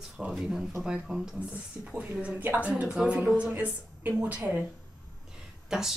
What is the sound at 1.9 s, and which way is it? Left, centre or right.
A woman's voice, centre.